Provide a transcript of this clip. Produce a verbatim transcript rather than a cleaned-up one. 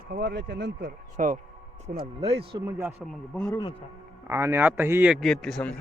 फवारल्याच्या नंतर हो. पुन्हा लयच म्हणजे असं म्हणजे बहरूनच आहे. आणि आता ही एक घेतली समजा.